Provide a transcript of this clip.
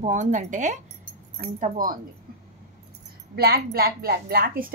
బాగుందంటే అంత బాగుంది. Black black black black.